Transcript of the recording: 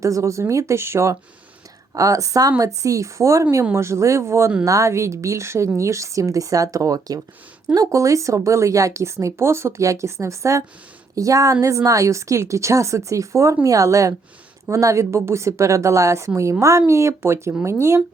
Зрозуміти, що саме цій формі, можливо, навіть більше, ніж 70 років. Ну, колись робили якісний посуд, якісне все. Я не знаю, скільки часу цій формі, але вона від бабусі передалась моїй мамі, потім мені.